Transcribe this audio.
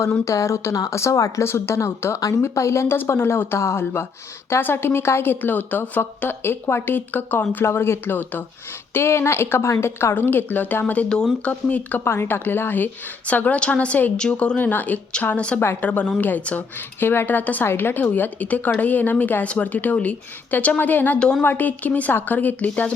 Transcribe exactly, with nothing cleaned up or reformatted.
बनवून तयार होतं ना असं वाटलंसुद्धा नव्हतं आणि मी पहिल्यांदाच बनवला होता हा हलवा. त्यासाठी मी काय घेतलं होतं, फक्त एक वाटी इतकं कॉर्नफ्लॉवर घेतलं होतं. ते आहे ना एका भांड्यात काढून घेतलं. त्यामध्ये दोन कप मी इतकं पाणी टाकलेलं आहे. सगळं छान असं एकजीव करून आहे ना एक छान असं बॅटर बनवून घ्यायचं. हे बॅटर आता साईडला ठेवूयात. इथे कढई आहे ना मी गॅसवरती ठेवली. त्याच्यामध्ये आहे ना दोन वाटी इतकी मी साखर घेतली. त्याच.